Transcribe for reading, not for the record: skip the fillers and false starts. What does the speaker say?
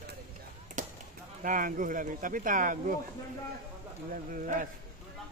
Tangguh tapi tangguh. 19.